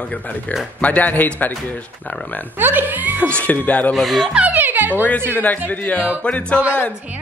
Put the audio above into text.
Don't get a pedicure. My dad hates pedicures. Not real man. Okay. I'm just kidding, Dad. I love you. Okay, guys. But we're going to see the next video. But until then.